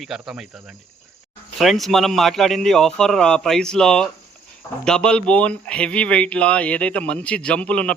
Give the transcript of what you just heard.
మీకు అర్థమవుతుందండి. ఫ్రెండ్స్, మనం మాట్లాడింది ఆఫర్ ప్రైస్లో double bone heavy వెయిట్లా ఏదైతే మంచి జంపులు ఉన్న.